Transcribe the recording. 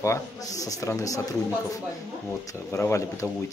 Со стороны сотрудников, вот, воровали бытовую.